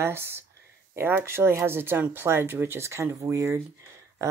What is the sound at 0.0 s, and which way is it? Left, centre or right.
Speech, right.